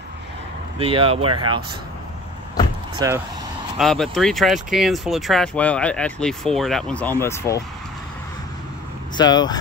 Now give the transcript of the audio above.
the warehouse. So, but 3 trash cans full of trash. Well, actually 4. That one's almost full. So.